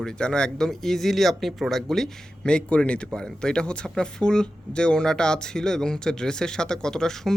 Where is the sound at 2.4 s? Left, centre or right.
Left.